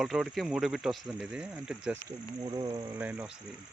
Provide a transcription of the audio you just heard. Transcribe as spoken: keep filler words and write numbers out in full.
రోడ్కి మూడో బిట్ వస్తుందండి ఇది. అంటే జస్ట్ మూడో లైన్లో వస్తుంది.